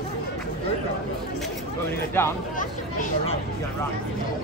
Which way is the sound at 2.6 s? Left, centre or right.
Left.